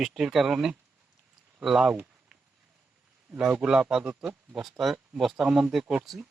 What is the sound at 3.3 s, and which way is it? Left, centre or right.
Speech, centre.